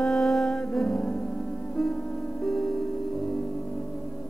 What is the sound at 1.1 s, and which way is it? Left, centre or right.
Music, centre.